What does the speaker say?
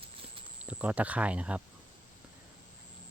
แล้วก็ตะข่ายนะครับ